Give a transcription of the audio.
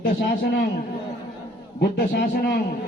Buddha Sasanam, Buddha Sasanam.